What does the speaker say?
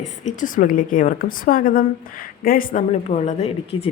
ഇച്ചൂസ് വ്ലോഗിലേക്ക് ഏവർക്കും സ്വാഗതം. ഗൈസ്, നമ്മളിപ്പോൾ ഉള്ളത് ഇടുക്കി.